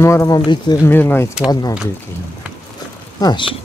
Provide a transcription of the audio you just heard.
Moramo biti mirna i skladna obitelj. Znaš.